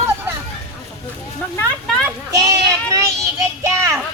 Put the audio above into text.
บักนัด นัด แจกมาอีกแล้วจ้า